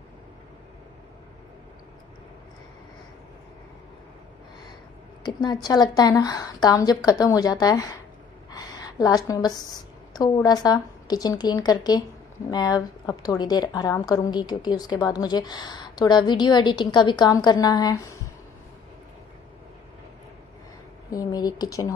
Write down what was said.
कितना अच्छा लगता है ना काम जब ख़त्म हो जाता है। लास्ट में बस थोड़ा सा किचन क्लीन करके मैं अब थोड़ी देर आराम करूँगी, क्योंकि उसके बाद मुझे थोड़ा वीडियो एडिटिंग का भी काम करना है। ये मेरी किचन।